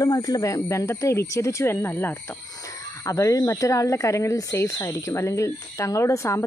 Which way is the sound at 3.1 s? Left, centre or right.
Left.